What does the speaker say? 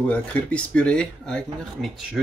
Kürbispüree eigentlich mit schönen.